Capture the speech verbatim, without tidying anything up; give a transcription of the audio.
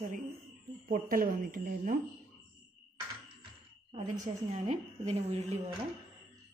ചെറിയ പൊട്ടൽ വന്നിട്ടുണ്ടായിരുന്നു. അതിനുശേഷം ഞാൻ ഇതിനെ ഉരുളി പോലെ.